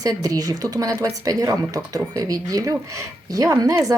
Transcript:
Дріжджів. Тут у мене 25 грам, так трохи відділю. Я не